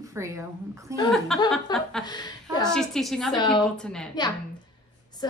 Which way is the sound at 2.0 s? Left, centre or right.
Centre.